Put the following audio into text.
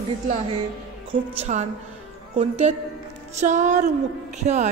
बघितलं आहे, खूप छान. कोणत्या चार मुख्य.